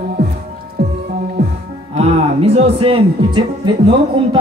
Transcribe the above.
Mi jousen kichep vet nom um tah.